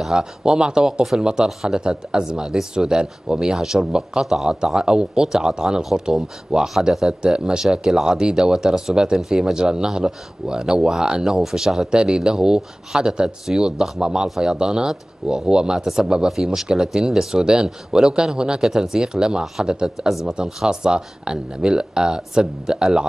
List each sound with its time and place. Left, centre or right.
0.0 s speech: centre